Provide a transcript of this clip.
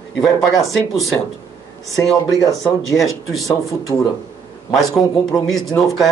E vai pagar 100%, sem obrigação de restituição futura, mas com o compromisso de não ficar.